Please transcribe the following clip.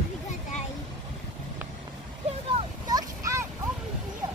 Because I look at over here.